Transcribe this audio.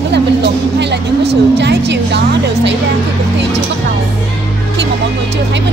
Là bình luận hay là những cái sự trái chiều đó đều xảy ra khi cuộc thi chưa bắt đầu, khi mà mọi người chưa thấy mình.